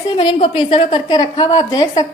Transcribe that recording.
मैंने इनको प्रिजर्व करके रखा हुआ, आप देख सकते।